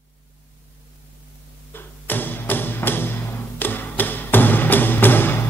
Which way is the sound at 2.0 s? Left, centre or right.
Left.